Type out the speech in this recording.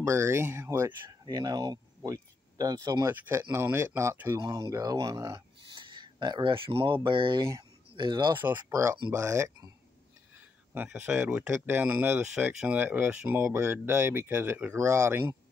Mulberry, which, you know, we done so much cutting on it not too long ago, and that Russian mulberry is also sprouting back. Like I said, we took down another section of that Russian mulberry today because it was rotting.